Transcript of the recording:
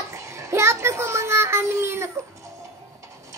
I-up na ko mga anime na ko.